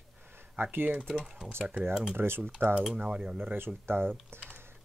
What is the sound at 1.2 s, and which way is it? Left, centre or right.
Speech, centre.